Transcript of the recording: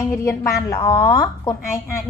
ងរៀនបានល្អកូនឯងអាច។